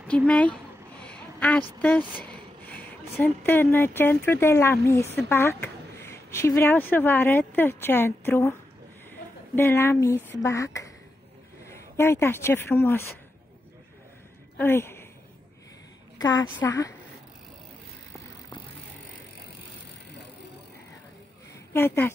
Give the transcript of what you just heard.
Dragii mei, astăzi sunt în centru de la Miesbach și vreau să vă arăt centru de la Miesbach. Ia uitați ce frumos! Îi casa. Ia uitați.